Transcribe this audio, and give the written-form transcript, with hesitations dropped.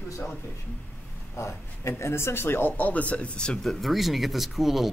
Allocation. And essentially all this, so the reason you get this cool little